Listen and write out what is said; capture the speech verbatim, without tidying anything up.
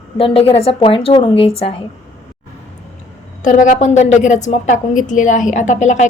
दंडघेराचा point जोडून घ्यायचा आहे. तर बघा, आपण दंडघेराचं माप टाकून घेतलेलं आहे. आता आपल्याला काय